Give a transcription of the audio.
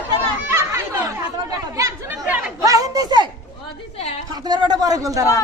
ফাহিম দিছে। ফাতেমার বেটা পরে গোল তারা।